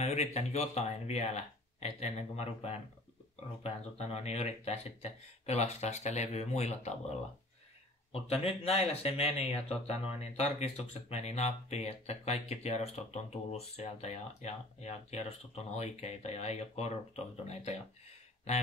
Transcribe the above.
Yritän jotain vielä, että ennen kuin mä rupean yrittää sitten pelastaa sitä levyä muilla tavoilla. Mutta nyt näillä se meni ja tarkistukset meni nappiin, että kaikki tiedostot on tullut sieltä ja tiedostot on oikeita ja ei ole korruptoituneita ja näin.